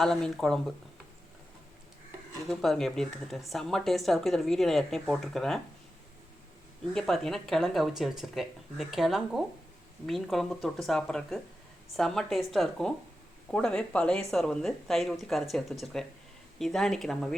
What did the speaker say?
சால மீன் குழம்பு. இது பாருங்கள் எப்படி இருக்குதுட்டு, செம்ம டேஸ்ட்டாக இருக்கும். இதோட வீடியோ நான் ஏற்கனவே போட்டிருக்கிறேன். இங்கே பார்த்தீங்கன்னா கிழங்கு அவிச்சு வச்சுருக்கேன். இந்த கிழங்கும் மீன் குழம்பு தொட்டு சாப்பிட்றதுக்கு செம்ம டேஸ்ட்டாக இருக்கும். கூடவே பழைய சோறு வந்து தயிர் ஊற்றி கரைச்சி எடுத்து வச்சுருக்கேன். இதுதான் இன்றைக்கி நம்ம.